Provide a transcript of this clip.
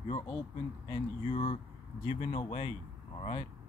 You're open and you're giving away, all right?